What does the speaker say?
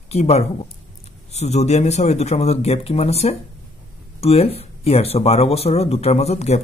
কি বাৰ হ'ব? চ' যদি আমি চাওঁ, এই দুটাৰ মাজত গেপ কিমান আছে? 12 ইয়াৰ্ছ। 12 বছৰৰ দুটাৰ মাজত গেপ।